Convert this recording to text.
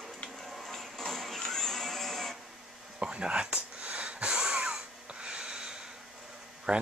Or not.